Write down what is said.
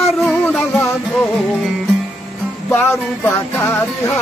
Haruna Lando, Baru Bakari.